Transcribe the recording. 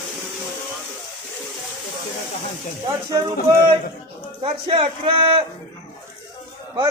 400 रुपये, 411.